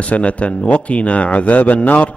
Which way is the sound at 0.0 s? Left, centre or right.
Left.